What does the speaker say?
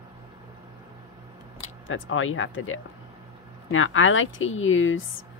That's all you have to do. Now, I like to use